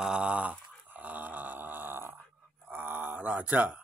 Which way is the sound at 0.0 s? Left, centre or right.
Centre.